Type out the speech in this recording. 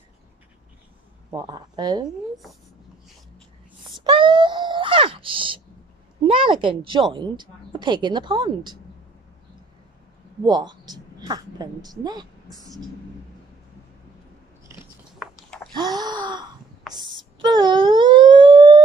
What happens? Splash! Neligan joined the pig in the pond. What happened next? Splash!